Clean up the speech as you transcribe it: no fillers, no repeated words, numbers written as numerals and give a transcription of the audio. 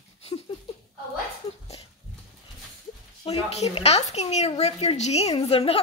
A what? Well, you keep asking me to rip your jeans. I'm not